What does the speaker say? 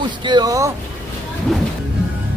보실게요.